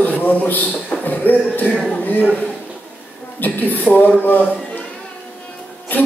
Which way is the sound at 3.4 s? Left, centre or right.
Left.